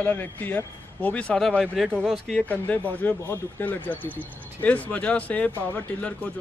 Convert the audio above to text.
वाला व्यक्ति है वो भी सारा वाइब्रेट होगा, उसकी ये कंधे बाजू में बहुत दुखने लग जाती थी। इस वजह से पावर टिलर को जो।